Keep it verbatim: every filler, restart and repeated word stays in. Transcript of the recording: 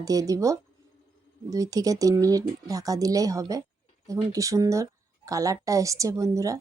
দিয়ে দিব। দুই থেকে তিন মিনিট ঢাকা দিলেই হবে। দেখুন কি সুন্দর কালারটা এসছে বন্ধুরা।